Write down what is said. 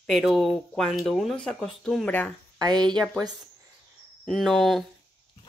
Pero cuando uno se acostumbra a ella, pues no.